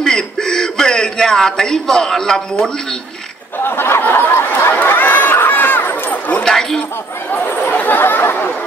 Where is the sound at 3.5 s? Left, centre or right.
Left.